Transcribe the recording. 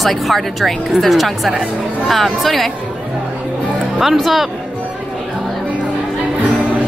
Like hard to drink because there's chunks in it. So anyway. Bottoms up.